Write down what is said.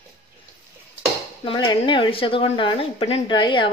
നമ്മൾ എണ്ണ ഒഴിച്ചത് കൊണ്ടാണ് ഇപ്പോഴും ഡ്രൈ.